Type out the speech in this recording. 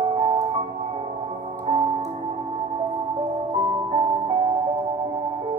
(no speech)